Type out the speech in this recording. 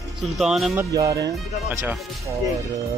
सुल्तान अहमद जा रहे हैं। अच्छा। और।